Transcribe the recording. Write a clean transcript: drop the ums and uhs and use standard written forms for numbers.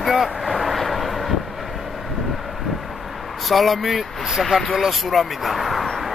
და სალამი საქართველოს სურამიდან.